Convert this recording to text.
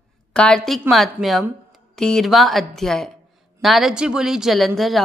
कार्तिक महात्म्यम 13वां अध्याय। नारद जी बोले, जलंधर।